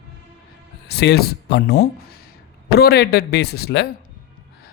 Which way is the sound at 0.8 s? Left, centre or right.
Left.